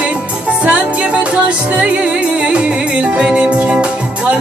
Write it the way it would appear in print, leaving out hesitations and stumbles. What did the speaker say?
Sen gibi taş değil benimki.